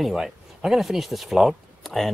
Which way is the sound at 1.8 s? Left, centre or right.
Centre.